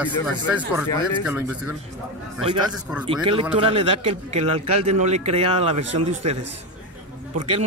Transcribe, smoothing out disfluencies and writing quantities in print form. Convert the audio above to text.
Las instancias correspondientes que lo investiguen. Oiga, ¿y qué lectura le da que el alcalde no le crea la versión de ustedes? Porque él